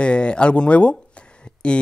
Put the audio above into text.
algo nuevo.